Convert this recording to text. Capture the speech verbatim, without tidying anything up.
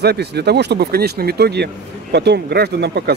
Запись для того, чтобы в конечном итоге потом гражданам показать.